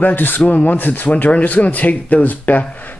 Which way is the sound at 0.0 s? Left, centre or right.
Left.